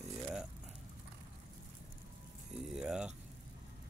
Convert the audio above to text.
Yeah. Yeah.